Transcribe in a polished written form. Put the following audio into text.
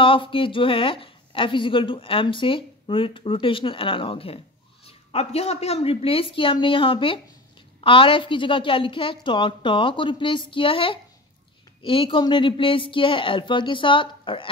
Of के जो है F is equal to m से रोटेशनल एनालॉग है। अब यहाँ पे हम रिप्लेस किया, हमने यहाँ पे RF की जगह क्या लिखा है, टॉ को रिप्लेस किया है, ए को हमने रिप्लेस किया है अल्फा के साथ और।